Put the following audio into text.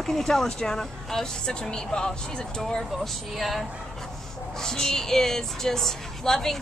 What can you tell us, Jana? Oh, she's such a meatball. She's adorable. She is just loving,